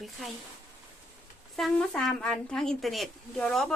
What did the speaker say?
ไข่ สั่งมาสามอันทางอินเทอร์เน็ต เดี๋ยวรอ